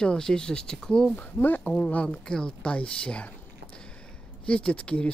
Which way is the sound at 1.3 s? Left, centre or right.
Left.